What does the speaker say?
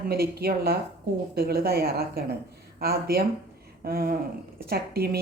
ലേക്കുള്ള കൂട്ടുകൾ തയ്യാറാക്കുകയാണ്. ആദ്യം ചട്ടി.